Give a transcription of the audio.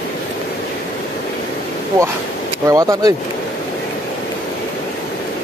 Wah, kelewatan euy.